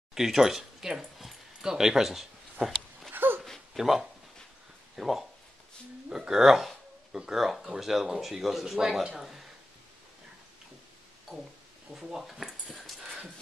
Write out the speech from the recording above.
Get your toys. Get 'em. Go. Got your presents. Get them all. Get them all. Good girl. Good girl. Where's the other one? She goes to this one left. Go. Go for a walk.